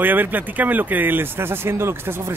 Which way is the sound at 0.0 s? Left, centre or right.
Right.